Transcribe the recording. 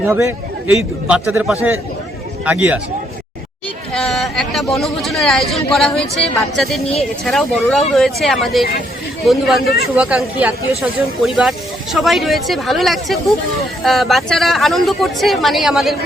এইভাবে এই বাচ্চাদের পাশে আগিয়ে আসে। একটা বনভোজনের আয়োজন করা হয়েছে বাচ্চাদের নিয়ে, এছাড়াও বড়রাও রয়েছে, আমাদের বন্ধু বান্ধব, শুভাকাঙ্ক্ষী, আত্মীয় স্বজন, পরিবার সবাই রয়েছে। ভালো লাগছে খুব, বাচ্চারা আনন্দ করছে, মানে আমাদের।